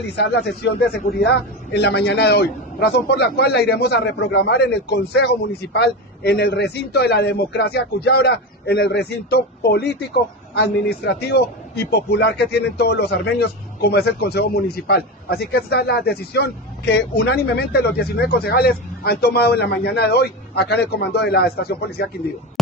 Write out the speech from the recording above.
Realizar la sesión de seguridad en la mañana de hoy, razón por la cual la iremos a reprogramar en el Concejo Municipal, en el recinto de la democracia Cuyabra, en el recinto político, administrativo y popular que tienen todos los armenios, como es el Concejo Municipal. Así que esta es la decisión que unánimemente los 19 concejales han tomado en la mañana de hoy, acá en el comando de la Estación Policía Quindío.